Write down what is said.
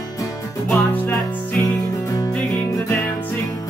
Watch that scene, digging the dancing.